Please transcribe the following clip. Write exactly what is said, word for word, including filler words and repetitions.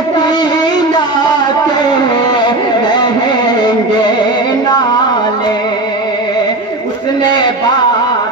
सकीना के रहेंगे नाले। उसने।